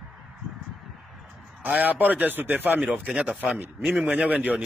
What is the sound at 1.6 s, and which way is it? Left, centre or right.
A man's voice, right.